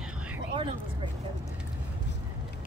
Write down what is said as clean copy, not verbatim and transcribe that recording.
Well, Arnold was great.